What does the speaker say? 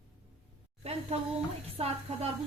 Ben tavuğumu 2 saat kadar.